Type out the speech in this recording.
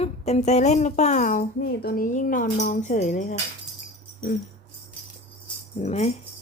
เต็มใจเล่นหรือเปล่า นี่ตัวนี้ยิ่งนอนมองเฉยเลยค่ะ เห็นไหม